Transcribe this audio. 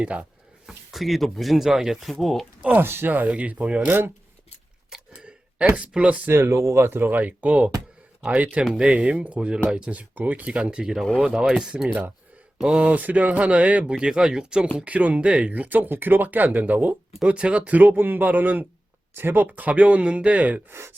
크기도 무진장하게 크고, 어씨야, 여기 보면은 X 플러스의 로고가 들어가 있고 item name 고질라 2019 기간틱이라고 나와 있습니다. 수량 하나에 무게가 6.9kg인데 6.9kg 밖에 안 된다고? 제가 들어본 바로는 제법 가벼웠는데.